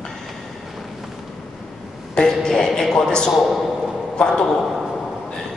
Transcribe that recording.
Perché, ecco, adesso quando